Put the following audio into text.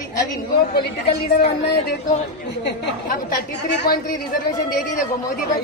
अब इनको political leader बनना है। देखो, अब 33.3 रिजर्वेशन दे दी। देखो मोदी भाई।